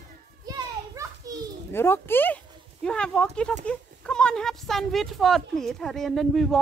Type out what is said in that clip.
Yay, Rocky! Rocky? You have walkie-talkie? Come on, have sandwich first, please, Harry, and then we walk.